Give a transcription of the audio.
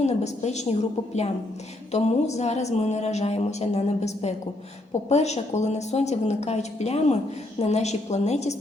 Небезпечні групи плям. Тому зараз ми наражаємося на небезпеку. По-перше, коли на сонці виникають плями, на нашій планеті.